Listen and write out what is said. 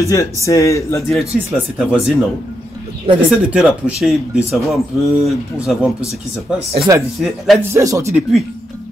Je veux dire, c'est la directrice là, c'est ta voisine, non? Essaie de te rapprocher, de savoir un peu, pour savoir un peu ce qui se passe. Est-ce que la directrice est sortie depuis?